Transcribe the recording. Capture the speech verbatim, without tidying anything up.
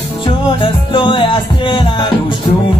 שונס לא יעשה לנו שום.